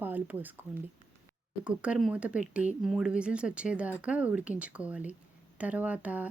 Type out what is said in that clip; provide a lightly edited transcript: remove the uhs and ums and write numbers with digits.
పాలు పోసుకోండి. కుక్కర్ మూత పెట్టి 3 విజిల్స్ వచ్చేదాకా ఉడికించుకోవాలి. తర్వాత.